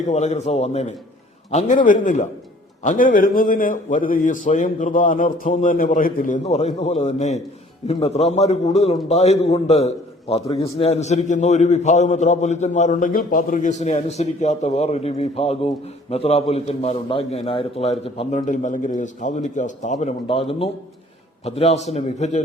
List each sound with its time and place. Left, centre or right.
0.0 s a man's voice: left